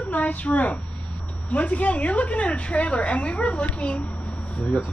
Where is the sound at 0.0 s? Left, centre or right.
Left.